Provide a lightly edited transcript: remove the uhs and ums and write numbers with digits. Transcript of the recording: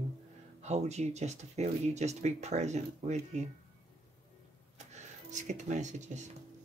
hold you, just to feel you, just to be present with you. Let's get the messages.